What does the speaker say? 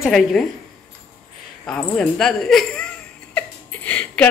കഴിക്കണേ? ആവു, എന്താ അത്?